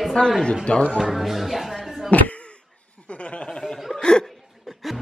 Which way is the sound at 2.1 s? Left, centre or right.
Left.